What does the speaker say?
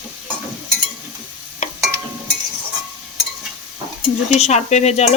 যদি সার্পে ভেজালো।